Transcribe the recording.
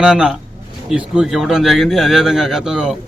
ఈ స్కూల్కి ఇవ్వడం జరిగింది. అదేవిధంగా గతంలో